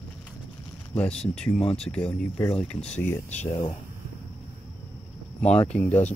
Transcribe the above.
Less than 2 months ago, and you barely can see it, so marking doesn't